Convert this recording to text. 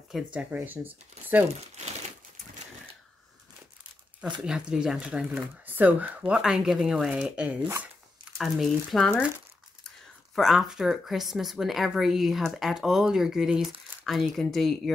Kids decorations. So that's what you have to do to enter down below. So what I'm giving away is a meal planner for after Christmas, whenever you have ate all your goodies and you can do